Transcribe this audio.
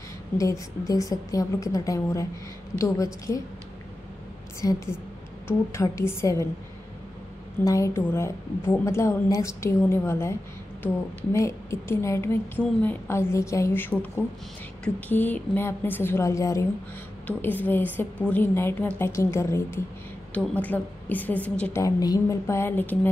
देख सकते हैं आप लोग कितना टाइम हो रहा है, 2:37, 2:37 नाइट हो रहा है, वो मतलब नेक्स्ट डे होने वाला है। तो मैं इतनी नाइट में क्यों मैं आज लेके आई हूँ शूट को, क्योंकि मैं अपने ससुराल जा रही हूँ, तो इस वजह से पूरी नाइट मैं पैकिंग कर रही थी, तो मतलब इस वजह से मुझे टाइम नहीं मिल पाया। लेकिन मैं।